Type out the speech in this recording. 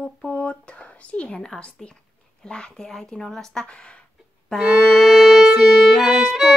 Siihen asti. Ja lähtee äiti nollasta. Pääsiäis.